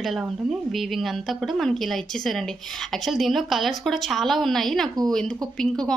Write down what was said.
ఎలా ఉంటుంది, వీవింగ్ అంతా కూడా మనకి ఇలా ఇచ్చేసారండి. యాక్చువల్ దీనిలో కలర్స్ కూడా చాలా ఉన్నాయి. నాకు ఎందుకో పింక్.